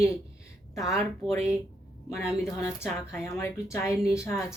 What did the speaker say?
তারপরে মানে আমি ধরো চা খাই। আমার একটু চায়ের নেশা আছে।